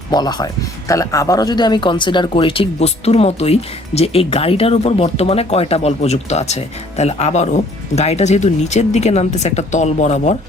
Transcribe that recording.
বলা হয়। তাহলে আবারও যদি আমি কনসিডার করি ঠিক বস্তুর মতোই যে এই গাড়িটার উপর বর্তমানে কয়টা বল প্রযুক্ত আছে, তাহলে আবারও গাড়িটা যেহেতু নিচের দিকে নামতেছে একটা তল বরাবর,